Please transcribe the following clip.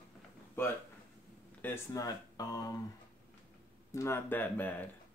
But it's not that bad.